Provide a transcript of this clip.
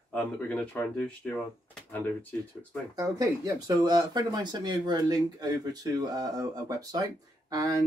that we're going to try and do. Stu, I'll hand over to you to explain. Okay, yeah, so a friend of mine sent me over a link over to a website, and